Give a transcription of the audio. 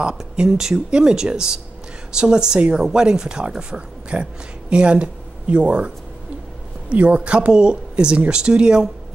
Into images. So let's say you're a wedding photographer, okay? And your couple is in your studio.